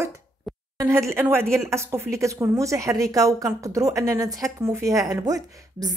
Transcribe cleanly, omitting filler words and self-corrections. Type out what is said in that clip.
من هاد الأنواع ديال الأسقف اللي كتكون متحركة وكنقدروا اننا نتحكموا فيها عن بعد.